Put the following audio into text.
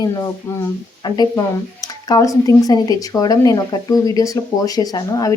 నేను అంటే కావాల్సిన థింగ్స్ అన్ని తెచ్చుకోవడం నేను ఒక 2 వీడియోస్లో పోస్ట్ చేశాను. అవి.